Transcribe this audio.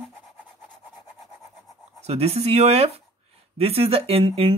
So this is EOF. This is the